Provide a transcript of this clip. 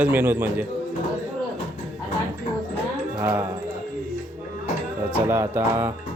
Menu आहेत म्हणजे. हा, तर चला आता.